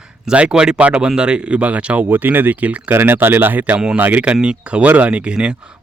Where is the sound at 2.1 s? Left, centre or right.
Right.